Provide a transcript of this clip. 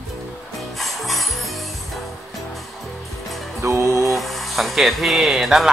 ดูสังเกตที่ด้านหลัง